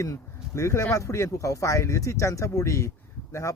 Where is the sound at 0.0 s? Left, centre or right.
Left.